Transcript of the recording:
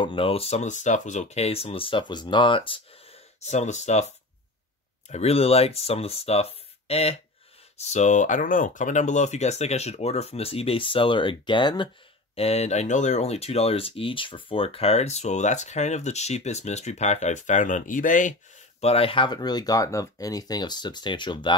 Don't know. Some of the stuff was okay. Some of the stuff was not. Some of the stuff I really liked. Some of the stuff, eh. So, I don't know. Comment down below if you guys think I should order from this eBay seller again. And I know they're only $2 each for 4 cards, so that's kind of the cheapest mystery pack I've found on eBay. But I haven't really gotten of anything of substantial value.